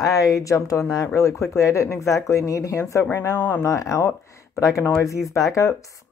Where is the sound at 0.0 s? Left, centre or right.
Left.